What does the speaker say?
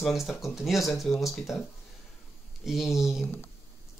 Van a estar contenidos dentro de un hospital. Y